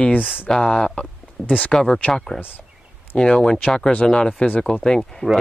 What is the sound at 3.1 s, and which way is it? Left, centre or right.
Speech, left.